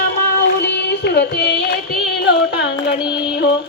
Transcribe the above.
माऊली सुरते येती लोटांगणी हो.